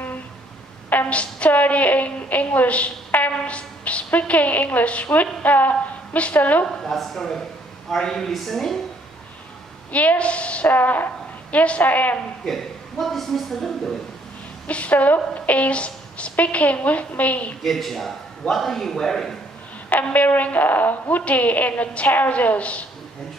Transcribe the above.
I'm studying English. I'm speaking English with Mr. Luke. That's correct. Are you listening? Yes, I am. Good. What is Mr. Luke doing? Mr. Luke is speaking with me. Good job. What are you wearing? I'm wearing a hoodie and a trousers.